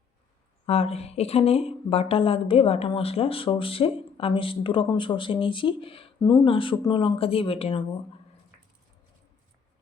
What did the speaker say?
আর এখানে বাটা লাগবে, বাটা মশলা, সর্ষে, আমি দুরকম সর্ষে নিয়েছি, নুন আর শুকনো লঙ্কা দিয়ে বেটে নেব।